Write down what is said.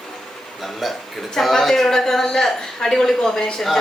നല്ല ചപ്പാത്തിയോടൊക്കെ നല്ല അടിപൊളി കോമ്പിനേഷൻ.